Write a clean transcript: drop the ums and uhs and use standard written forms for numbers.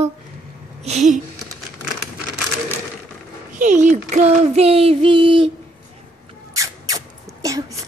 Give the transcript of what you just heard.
Here you go, baby. That was